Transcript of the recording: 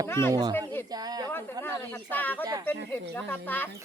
นัว เป็นเห็ดอย่าว่าแต่หน้าเลยค่ะตาก็จะเป็นเห็ดแล้วค่ะตา